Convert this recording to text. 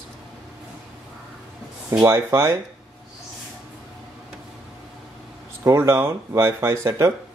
Wi-Fi, scroll down, Wi-Fi setup.